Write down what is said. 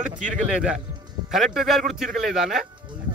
తీరిక లేదా? కలెక్టర్ గారు కూడా తీరిక లేదానే?